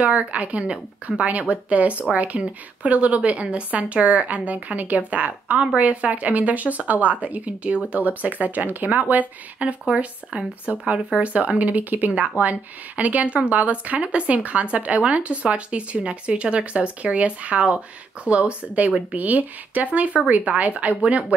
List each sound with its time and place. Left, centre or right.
0.1 s a woman's voice: right